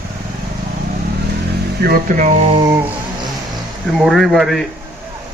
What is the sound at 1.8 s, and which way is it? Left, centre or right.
Speech, right.